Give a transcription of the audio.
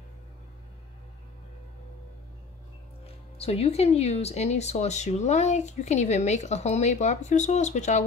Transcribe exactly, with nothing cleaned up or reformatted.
So you can use any sauce you like. You can even make a homemade barbecue sauce, which I